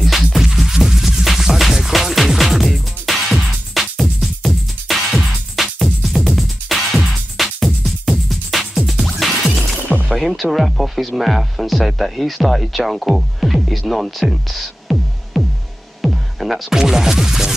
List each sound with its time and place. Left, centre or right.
0.0 s music: centre
9.8 s music: centre
10.1 s speech: centre
14.3 s music: centre
16.0 s speech: centre